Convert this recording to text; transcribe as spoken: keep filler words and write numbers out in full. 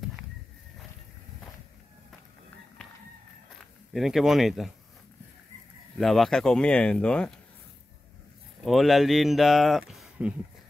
Miren qué bonita. La vaca comiendo, ¿eh? Hola, linda.